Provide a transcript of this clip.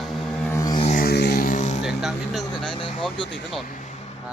เสียงดังนิดนึงเสียงดังนิดนึงเพราะอยู่ติดถนน